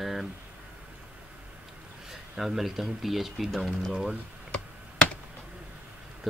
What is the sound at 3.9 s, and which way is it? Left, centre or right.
Speech, centre.